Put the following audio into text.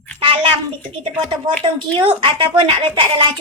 Talam itu kita potong-potong cube ataupun nak letak dalam.